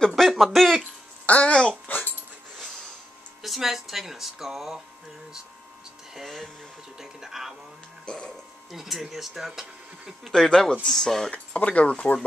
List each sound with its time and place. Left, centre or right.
0.1 s speech: centre
1.2 s a child's voice: left
1.5 s speech: centre
1.9 s dog: left
3.4 s speech: centre
6.1 s speech: centre
8.0 s music: centre
8.7 s speech: centre
10.3 s speech: centre
11.3 s speech: left